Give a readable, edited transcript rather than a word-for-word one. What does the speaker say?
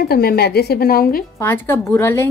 तो मैं मैदे से बनाऊंगी। 5 कप बूरा लेंगे।